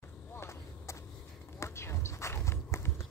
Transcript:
1. One count.